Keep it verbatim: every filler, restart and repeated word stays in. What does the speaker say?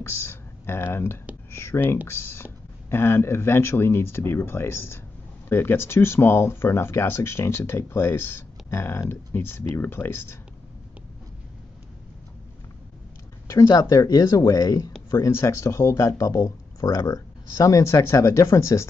And shrinks and eventually needs to be replaced. It gets too small for enough gas exchange to take place and needs to be replaced. Turns out there is a way for insects to hold that bubble forever. Some insects have a different system.